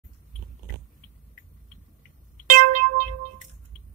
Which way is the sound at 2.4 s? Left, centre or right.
Right.